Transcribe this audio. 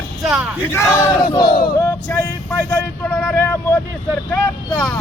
लोकशाही पायदळी तोडणाऱ्या मोदी सरकारचा.